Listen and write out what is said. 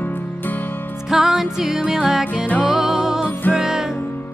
It's calling to me like an old friend.